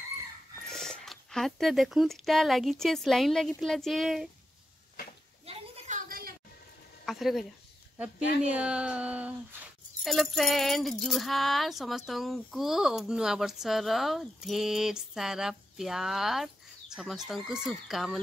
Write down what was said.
ହାତରେ ଦେଖୁନ୍, ଇଟା ଲାଗିଛେ, ସ୍ଲାଇନ୍ ଲାଗିଥିଲା ଯେ। ଆଉଥରେ କହିଦିଅ। Happy New Year. Hello friend, ଜୁହାର ସମସ୍ତଙ୍କୁ, ନୂଆ ବର୍ଷର ଢେର ସାରା ପ୍ୟାର, ସମସ୍ତଙ୍କୁ ଶୁଭକାମନା।